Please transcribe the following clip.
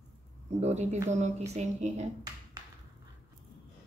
डोरी भी दोनों की सेम ही है।